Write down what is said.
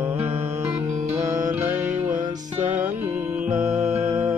Alaihi wasallam.